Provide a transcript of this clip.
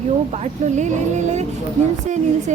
ಅಯ್ಯೋ ಬಾಟ್ಲು, ಲೇ ಲೇ ಲೇ ಲೇ, ನಿಲ್ಸೆ ನಿಲ್ಸೆ.